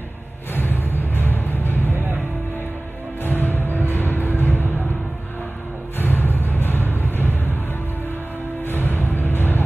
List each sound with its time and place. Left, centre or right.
0.6 s music: left
1.9 s music: right
3.3 s music: left
5.9 s music: left
8.6 s music: left